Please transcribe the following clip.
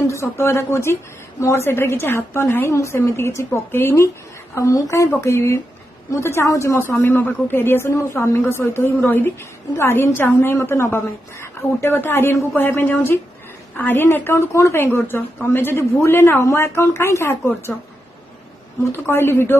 କିନ୍ତୁ ସତ କଥା କହୁଛି, ମୋର ସେଠାରେ କିଛି ହାତ ନାହିଁ। ମୁଁ ସେମିତି କିଛି ପକେଇନି, ଆଉ ମୁଁ କାହିଁ ପକେଇବି? ମୁଁ ତ ଚାହୁଁଛି ମୋ ସ୍ୱାମୀ ମୋ ପାଖକୁ ଫେରି ଆସନି, ମୋ ସ୍ୱାମୀଙ୍କ ସହିତ ହିଁ ମୁଁ ରହିବି। କିନ୍ତୁ ଆରିୟନ ଚାହୁଁନାହିଁ ମତେ ନବା ପାଇଁ। ଆଉ ଗୋଟେ କଥା ଆରିୟନକୁ କହିବା ପାଇଁ ଚାହୁଁଛି, ଆରିୟନ ଆକାଉଣ୍ଟ କଣ ପାଇଁ କରୁଛ? ତମେ ଯଦି ଭୁଲରେ ନାଅ, ମୋ ଆକାଉଣ୍ଟ କାହିଁକି ହ୍ୟାକ୍ କରୁଛ? ମୁଁ ତ କହିଲି ଭିଡିଓ।